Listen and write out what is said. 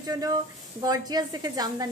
জন্য গর্জিয়াস দেখে জামদানি।